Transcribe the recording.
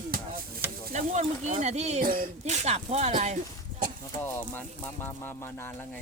แล้วงวดเมื่อกี้น่ะที่กลับเพราะอะไร แล้วก็ มานานแล้วไง